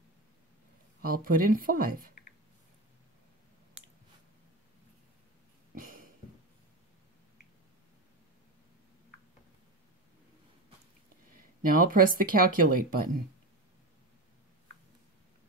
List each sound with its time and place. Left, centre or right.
1.0 s speech: right
5.8 s a sound: right
11.6 s speech: right